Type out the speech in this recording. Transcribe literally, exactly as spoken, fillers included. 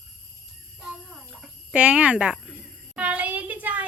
തേങ്ങ വേണ്ട.